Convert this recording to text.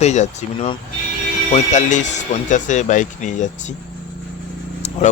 যাচ্ছি, minimum 45-50-এ bike নিয়ে যাচ্ছি। ওরা।